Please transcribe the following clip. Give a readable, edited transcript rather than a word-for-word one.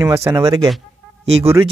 ಶ್ರೀನಿವಾಸನವರಿಗೆ ಈ ಗುರೂಜಿ.